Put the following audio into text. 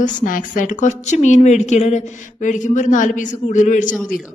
സ്നാക്സായിട്ട് കുറച്ച് മീൻ മേടിക്കുമ്പോൾ ഒരു 4 പീസ് കൂടുതൽ മേടിച്ചാൽ മതിയല്ലോ.